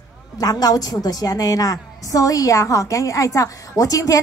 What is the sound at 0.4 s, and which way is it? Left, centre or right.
A woman's voice, left.